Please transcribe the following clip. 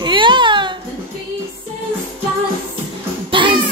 Yeah. The bee says buzz. Buzz.